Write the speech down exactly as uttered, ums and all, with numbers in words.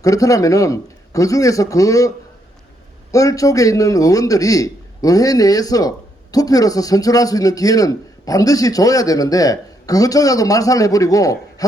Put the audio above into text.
그렇더라면은 그 중에서 그 을 쪽에 있는 의원들이 의회 내에서 투표로서 선출할 수 있는 기회는 반드시 줘야 되는데 그것조차도 말살을 해버리고.